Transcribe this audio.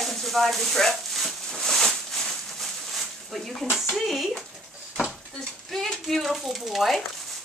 I can survive the trip. But you can see this big, beautiful boy.